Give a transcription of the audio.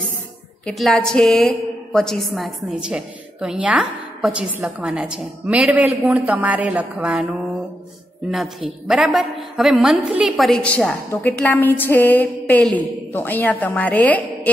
કેટલા છે? 25 માર્ક્સની છે, તો અહીંયા 25 લખવાના છે. મેળવેલ ગુણ તમારે લખવાનું નથી, બરાબર? હવે મંથલી પરીક્ષા તો કેટલામી છે? પહેલી, તો અહીંયા તમારે.